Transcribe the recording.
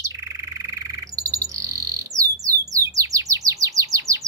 (no speech)